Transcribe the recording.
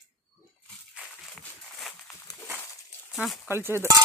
ആ കളിച്ചത്.